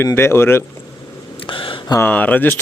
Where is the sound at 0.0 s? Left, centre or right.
Left.